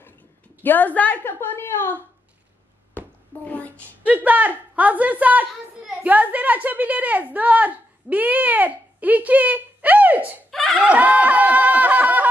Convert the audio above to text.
Gözler kapanıyor. Babaç. Çocuklar hazırsak Hazırız. Gözleri açabiliriz. Dur. 1, 2, 3.